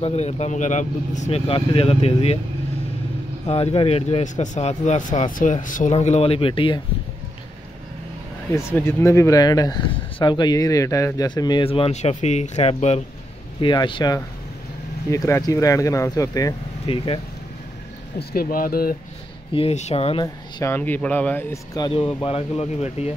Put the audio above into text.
तक रेट था, मगर अब इसमें काफ़ी ज़्यादा तेज़ी है। आज का रेट जो है इसका 7,700 है। 16 किलो वाली पेटी है। इसमें जितने भी ब्रांड हैं सबका यही रेट है, जैसे मेज़बान, शफ़ी, खैबर, ये आशा, ये कराची ब्रांड के नाम से होते हैं, ठीक है। उसके बाद ये शान है, शान की पड़ा हुआ है। इसका जो 12 किलो की पेटी है।